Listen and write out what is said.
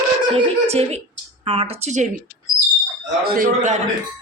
ചെവി ചെവി അടച്ചു ചെവി.